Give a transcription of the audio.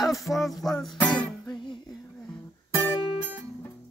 For.